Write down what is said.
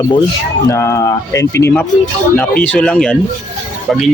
Na NPN map na piso lang yan. Pag.